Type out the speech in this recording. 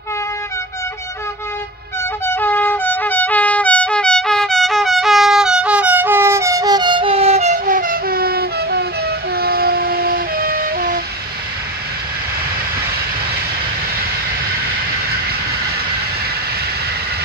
(no speech)